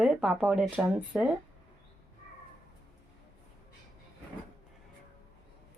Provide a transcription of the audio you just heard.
பாப்பாவோட ட்ரம்ஸு.